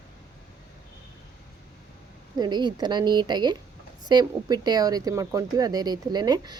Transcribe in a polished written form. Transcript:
ನೋಡಿ, ಈ ಥರ ನೀಟಾಗಿ ಸೇಮ್ ಉಪ್ಪಿಟ್ಟು ಯಾವ ರೀತಿ ಮಾಡ್ಕೊತೀವಿ ಅದೇ ರೀತಿಯಲ್ಲೇ.